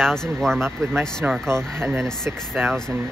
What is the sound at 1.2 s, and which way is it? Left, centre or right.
Speech, right.